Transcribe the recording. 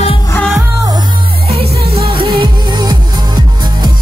Auf. Ich bin Marie.